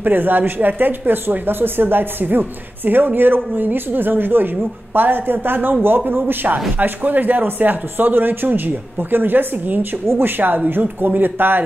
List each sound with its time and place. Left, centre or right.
0.0 s speech: right